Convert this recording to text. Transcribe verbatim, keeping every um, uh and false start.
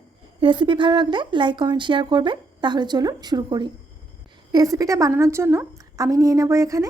Recipe ভালো লাগলে like, comment, share করবেন। তাহলে চলুন শুরু করি। রেসিপিটা বানানোর জন্য আমি নিয়ে নেব এখানে।